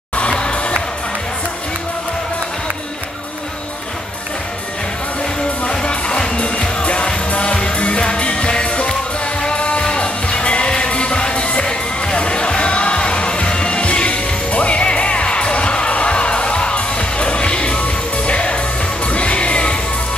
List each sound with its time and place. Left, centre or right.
0.3 s music: left
5.7 s music: left